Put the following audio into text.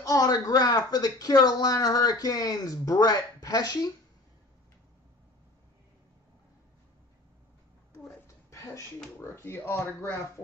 Autograph for the Carolina Hurricanes, Brett Pesce. Brett Pesce, rookie autograph.